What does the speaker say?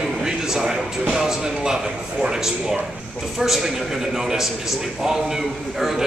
Redesigned 2011 Ford Explorer. The first thing you're going to notice is the all-new aerodynamic.